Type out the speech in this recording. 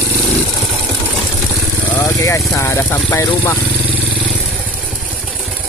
Okey guys, dah sampai rumah.